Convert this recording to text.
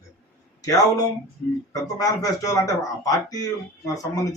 కేవలం పెద్ద మేనిఫెస్టోలు అంటే ఆ పార్టీ సంబంధించిన.